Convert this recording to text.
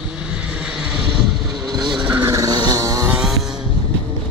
(no speech)